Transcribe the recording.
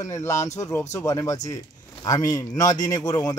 लान्छु रोप्छु भनेपछि हामी नदिने कुरो हुँदैन।